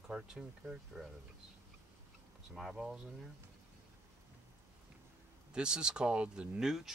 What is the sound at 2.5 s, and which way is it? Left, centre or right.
Speech, centre.